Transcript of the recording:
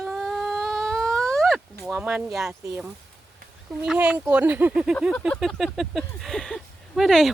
ด หัวมันยาเสียม กูมีแฮงกล ไม่ได้